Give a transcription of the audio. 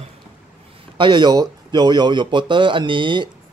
啊，有โปสเตอร์อันนี้。